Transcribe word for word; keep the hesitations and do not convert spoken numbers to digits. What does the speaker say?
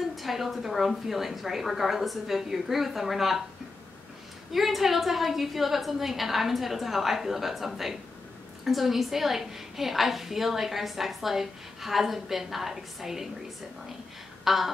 Entitled to their own feelings, right? Regardless of if you agree with them or not. You're entitled to how you feel about something, and I'm entitled to how I feel about something. And so when you say like, hey, I feel like our sex life hasn't been that exciting recently, um,